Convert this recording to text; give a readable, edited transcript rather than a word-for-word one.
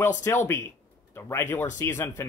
Will still be the regular season finale.